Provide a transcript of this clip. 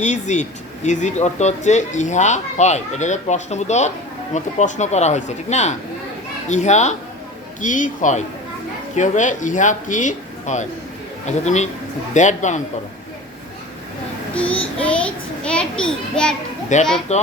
Is it, is it অর্থ হচ্ছে ইহা হয়। এটা হলো প্রশ্নবোধক, তোমাকে প্রশ্ন করা হয়েছে, ঠিক না? ইহা কি হয়, কি হবে? ইহা কি হয়। আচ্ছা, তুমি দ্যাট বানান করো। THAT, that. That অর্থ?